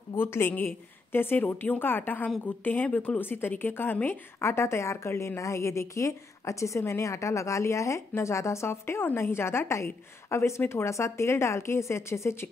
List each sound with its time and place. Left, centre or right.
0.1 s a woman's voice: left